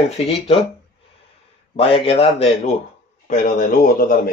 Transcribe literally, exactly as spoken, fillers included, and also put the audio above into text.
Sencillito, vaya a quedar de lujo, pero de lujo totalmente.